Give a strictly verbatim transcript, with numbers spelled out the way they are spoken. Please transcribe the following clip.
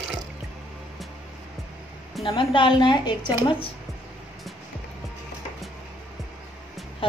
नमक डालना है एक चम्मच।